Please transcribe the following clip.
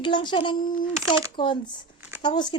Lang siya ng seconds. Tapos,